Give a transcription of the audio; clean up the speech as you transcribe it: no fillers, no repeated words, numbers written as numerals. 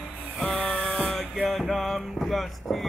Agyanam Gasti.